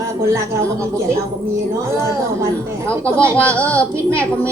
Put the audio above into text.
คนรักเราก็มีเกลียดเราก็มีเนาะร้อยพ่อพันแม่ เขาก็บอกว่าเออพิษแม่คอมเม